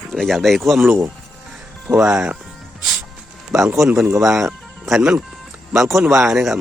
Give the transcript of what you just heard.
ก็อยากได้ความรู้ เพราะว่า บางคนเพิ่นก็ว่าคันมัน บางคนว่านะครับ